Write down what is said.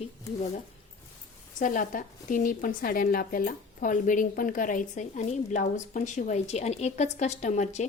ही बघा. चला, आता तिन्ही पण साड्यांना आपल्याला फॉल बिडिंग पण करायचं आहे आणि ब्लाऊज पण शिवायचे आणि एकच कस्टमरचे.